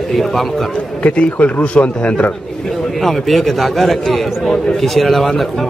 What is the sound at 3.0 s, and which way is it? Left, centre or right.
Speech, centre.